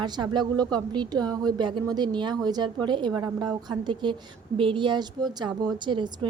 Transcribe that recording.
আর শাপলাগুলো complete হয়ে ব্যাগের মধ্যে নেওয়া হয়ে যাওয়ার পরে এবার আমরা ওখান থেকে বেরিয়ে আসবো, যাবো হচ্ছে রেস্টুরেন্ট।